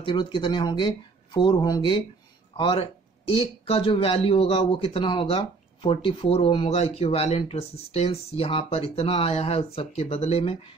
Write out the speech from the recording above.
प्रतिरोध कितने होंगे, 4 होंगे। और एक का जो वैल्यू होगा वो कितना होगा, 44 ओम होगा। इक्विवेलेंट रेसिस्टेंस यहाँ पर इतना आया है उस सब के बदले में।